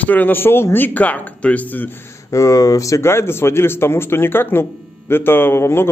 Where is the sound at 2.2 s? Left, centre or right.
Left.